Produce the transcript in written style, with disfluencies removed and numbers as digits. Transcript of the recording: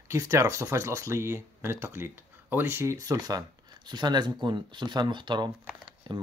كيف تعرف سوفاج الأصلية من التقليد؟ أول إشي سلفان، سلفان لازم يكون سلفان محترم.